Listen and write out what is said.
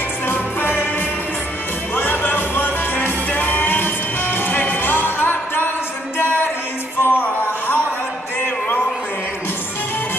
No bands, where everyone can dance. Taking all our darlings and daddies for a holiday romance.